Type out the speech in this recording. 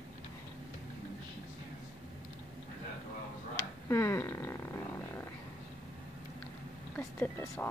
Let's do this all.